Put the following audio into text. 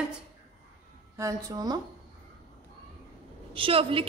ها نتوما شوف اللي.